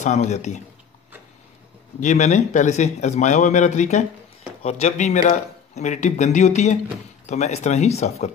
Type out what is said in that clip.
आसान हो जाती है। ये मैंने पहले से आजमाया हुआ मेरा तरीका है और जब भी मेरी टिप गंदी होती है तो मैं इस तरह ही साफ़ करता हूँ।